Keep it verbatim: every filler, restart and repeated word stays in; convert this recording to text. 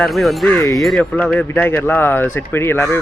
எல்லாருமே வந்து ஏரியா ஃபுல்லாகவே விநாயகர்லாம் செட் பண்ணி எல்லாருமே.